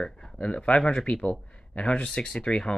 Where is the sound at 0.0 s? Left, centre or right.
Centre.